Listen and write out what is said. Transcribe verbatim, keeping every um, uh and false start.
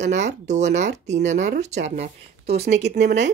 अनार, दो अनार, तीन अनार और चार अनार। तो उसने कितने बनाए?